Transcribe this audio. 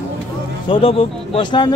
Savdo boshlandi.